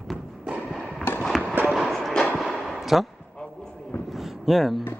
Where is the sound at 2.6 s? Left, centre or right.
Centre.